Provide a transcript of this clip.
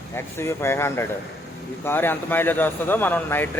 XUV 500. ఈ car ఎంత mileage వస్తుందో మనం నైట్.